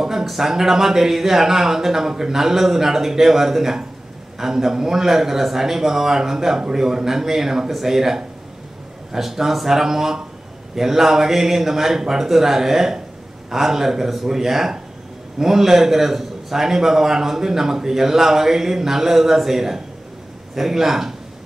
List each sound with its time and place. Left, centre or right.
0.2 s a man's voice: centre